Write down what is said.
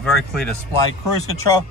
Very clear display, cruise control.